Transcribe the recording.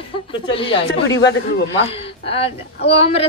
तो चलिए आए वीडियो देख लू अम्मा। वो हमरे।